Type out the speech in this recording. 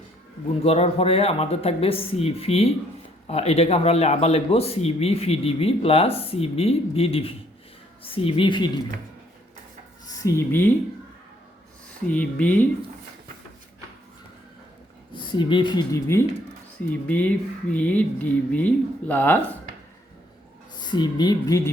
গুণ করার পরে আমাদের থাকবে সিপি, এটাকে আমরা আবার লিখবো CB P DB plus CB B DB, CB P DB, CB P DB, CB P DB plus CB B.